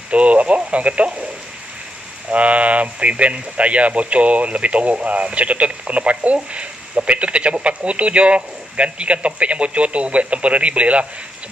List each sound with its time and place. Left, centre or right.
0.1 s speech: right
2.3 s speech: right